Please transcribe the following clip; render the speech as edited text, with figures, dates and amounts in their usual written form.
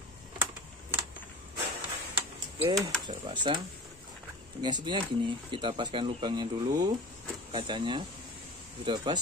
Oke, saya pasang. Prinsipnya gini, kita paskan lubangnya dulu, kacanya sudah pas.